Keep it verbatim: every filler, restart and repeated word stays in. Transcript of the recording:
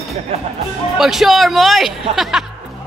Pag sure mo, oy.